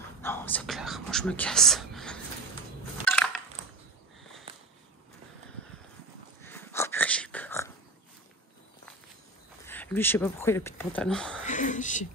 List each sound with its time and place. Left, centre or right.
0.2 s speech: centre
4.2 s sniff: centre
6.4 s a sound: centre
9.7 s speech: centre
11.4 s speech: left